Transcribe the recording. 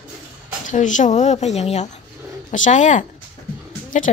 Thawj zaug Paj Yeeb yom. Puas saib? Nyob.